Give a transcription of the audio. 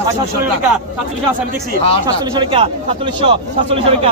4700 টাকা, 4700 আছে আমি দেখছি, 4700 টাকা, 4700, 4700 টাকা।